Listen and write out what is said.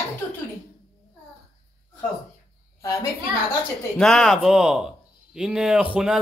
توتونی. خب همه فیلم چه؟ نه با این خونه.